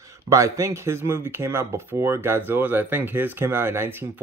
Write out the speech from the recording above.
But I think his movie came out before Godzilla's. I think his came out in 1940.